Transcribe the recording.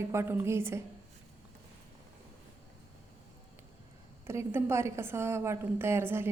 वाटून घ्यायचं आहे. तर एकदम बारीक असा वाटून तयार झाले.